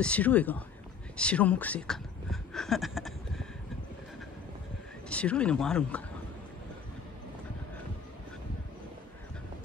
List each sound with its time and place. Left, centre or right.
0.0 s speech: centre
2.5 s a sound: centre
5.1 s speech: centre